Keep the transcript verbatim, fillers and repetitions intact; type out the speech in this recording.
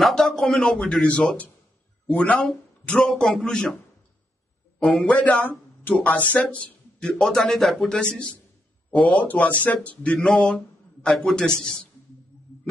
After coming up with the result, we will now draw conclusion on whether to accept the alternate hypothesis or to accept the null hypothesis.